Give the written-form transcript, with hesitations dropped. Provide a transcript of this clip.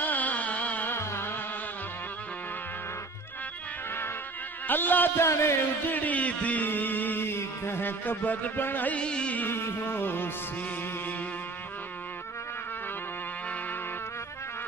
अल्लाह जाने उजड़ी दी कह कबर बनाई होसी।